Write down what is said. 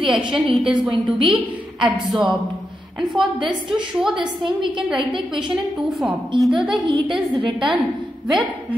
Reaction, heat is going to be absorbed. And for this, to show this thing, we can write the equation in two forms. Either the heat is written with